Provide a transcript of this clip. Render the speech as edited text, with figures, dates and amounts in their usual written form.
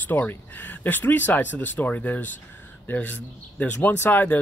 Story. There's three sides to the story. There's one side,